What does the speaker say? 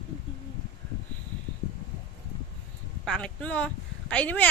Pangit mo. Kainin mo yan.